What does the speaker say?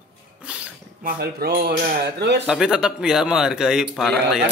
Mahal, bro. Nah, terus tapi tetap ya menghargai barang lah ya.